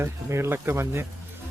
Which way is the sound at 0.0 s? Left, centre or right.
Right.